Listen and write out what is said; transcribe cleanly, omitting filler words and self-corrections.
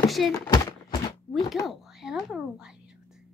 We go. And I don't know why we don't.